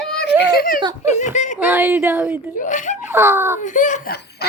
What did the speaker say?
Hayır, devam edin.